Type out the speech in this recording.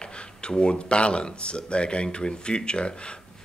towards balance, that they're going to in future